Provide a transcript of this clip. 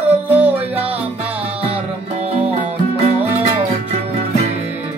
আমার মন চুরি।